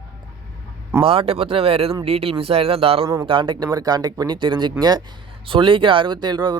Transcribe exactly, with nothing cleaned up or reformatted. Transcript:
மாட்டை பற்றின வேறு எதுவும் டீட்டெயில் மிஸ் ஆயிருந்தால் தாராளமாக நம்ம contact number contact பண்ணி தெரிஞ்சுக்கங்க. சொல்லிக்கிற அறுபத்தேழு ரூபா.